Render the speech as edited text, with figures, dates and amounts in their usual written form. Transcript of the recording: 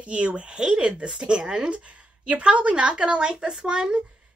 If you hated The Stand, you're probably not going to like this one.